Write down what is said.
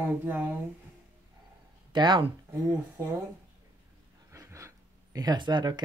Down. Down. Are you sure? Yeah, is that okay?